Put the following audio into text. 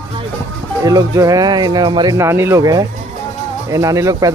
ये लोग जो है, इन्हें हमारी नानी लोग है, ये नानी लोग।